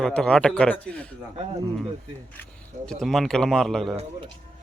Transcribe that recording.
Attack कराय. तिथं मणक्याला मार लागला.